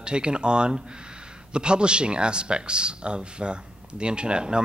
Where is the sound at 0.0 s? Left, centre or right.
Right.